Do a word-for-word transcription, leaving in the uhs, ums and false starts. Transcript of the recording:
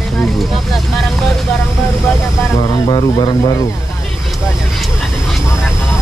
Seribu. Barang baru, barang baru banyak barang. Barang baru, barang baru.